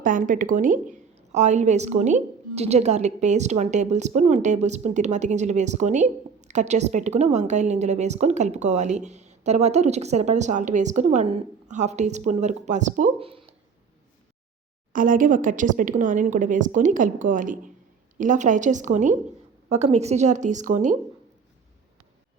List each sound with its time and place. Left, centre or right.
0.0 s a woman's voice: right
14.9 s a woman's voice: right